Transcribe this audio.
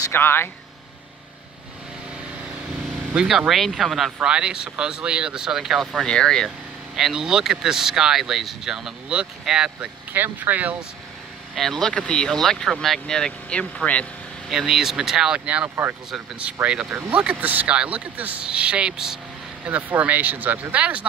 Sky. We've got rain coming on Friday, supposedly into the Southern California area. And look at this sky, ladies and gentlemen. Look at the chemtrails and look at the electromagnetic imprint in these metallic nanoparticles that have been sprayed up there. Look at the sky. Look at the shapes and the formations up there. That is not